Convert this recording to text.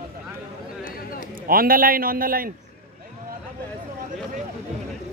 On the line, on the line.